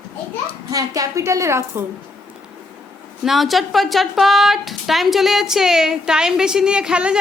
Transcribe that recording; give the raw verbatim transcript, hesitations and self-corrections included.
এটা। হ্যাঁ, ক্যাপিটালে রাখো। নাও, চটপট চটপট, টাইম চলে যাচ্ছে। টাইম বেশি নিয়ে খেলা।